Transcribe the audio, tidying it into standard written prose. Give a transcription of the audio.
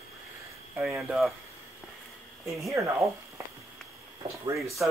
And in here now, ready to set